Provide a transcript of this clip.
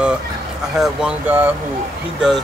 I had one guy who he does.